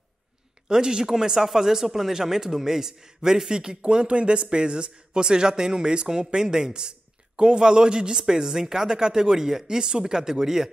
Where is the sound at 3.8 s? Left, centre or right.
Right.